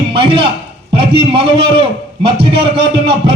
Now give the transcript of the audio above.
మహిళ, ప్రతి మగవారు మత్స్యకార కార్డున్న.